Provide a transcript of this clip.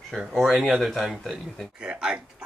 Sure. Or any other time that you think. Okay, I.